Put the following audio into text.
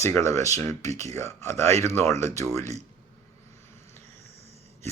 വിഷമിപ്പിക്കുക, അതായിരുന്നു അവളുടെ ജോലി.